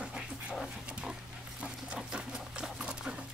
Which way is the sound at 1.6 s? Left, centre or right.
Centre.